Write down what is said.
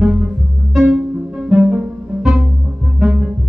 (no speech)